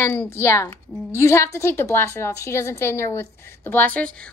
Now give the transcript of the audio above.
And yeah, you'd have to take the blasters off. She doesn't fit in there with the blasters.